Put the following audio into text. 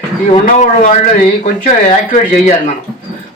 ఈ ఉన్న వాళ్ళని కొంచెం యాక్టివేట్ చేయాలి మనం.